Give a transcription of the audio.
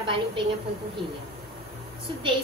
Trabalho bem a panturrilha. Sudei.